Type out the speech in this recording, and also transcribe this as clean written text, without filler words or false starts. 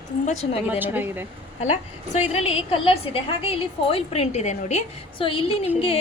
ತುಂಬಾ ಚೆನ್ನಾಗಿದೆ ನೋಡಿ. ಚೆನ್ನಾಗಿದೆ. ಅಲ್ಲ, ಸೊ ಇದರಲ್ಲಿ ಕಲರ್ಸ್ ಇದೆ. ಹಾಗೆ ಇಲ್ಲಿ ಫಾಯಿಲ್ ಪ್ರಿಂಟ್ ಇದೆ ನೋಡಿ. ಸೊ ಇಲ್ಲಿ ನಿಮಗೆ.